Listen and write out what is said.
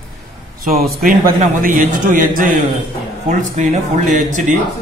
So screen பார்த்தீங்கன்னா வந்து edge to edge full screen, full HD.